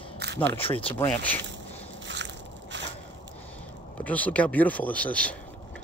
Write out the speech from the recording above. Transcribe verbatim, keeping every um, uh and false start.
Not a tree, it's a branch. But just look how beautiful this is.